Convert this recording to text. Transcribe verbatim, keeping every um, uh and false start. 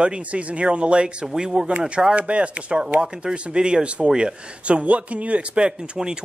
Boating season here on the lake, so we were gonna try our best to start rocking through some videos for you. So what can you expect in twenty twenty?